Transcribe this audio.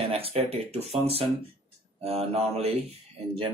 Can expect it to function normally in general.